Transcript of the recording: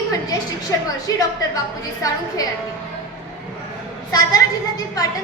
म्हणजे शिक्षण महर्षी डॉक्टर बापूजी साळुंखे यांनी. सातारा जिल्ह्यातील पाटण.